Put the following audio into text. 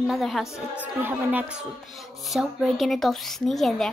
Another house. We have a next room. So we're gonna go sneak in there.